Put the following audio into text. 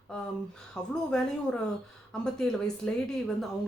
அவ்வளோ வேலையும் ஒரு 57 வயசு லேடி வந்து அவங்க.